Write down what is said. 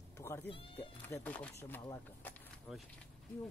Το χαρτί δεν το 'κοψε, μαλάκα. Όχι.